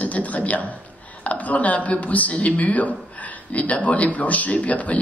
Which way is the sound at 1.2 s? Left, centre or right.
Left.